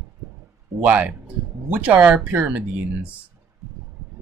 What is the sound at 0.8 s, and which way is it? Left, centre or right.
Speech, right.